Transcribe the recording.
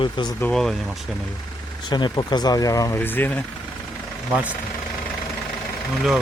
Будете задоволені машиною. Ще не показав я вам резини. Бачите? Нульові.